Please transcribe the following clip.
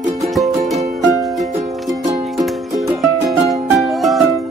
(no speech)